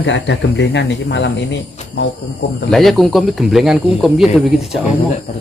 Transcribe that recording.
Nggak ada gemblengan nih malam ini mau kungkum, teman. Lah ya kungkum iki gemblengan kungkum piye to iki dijak omong.